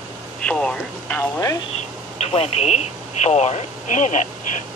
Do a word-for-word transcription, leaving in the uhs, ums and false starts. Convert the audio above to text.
Four hours, twenty-four minutes.